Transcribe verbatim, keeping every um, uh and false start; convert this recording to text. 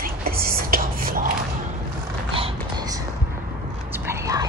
I think this is the top floor. Yeah, it is. It's pretty high.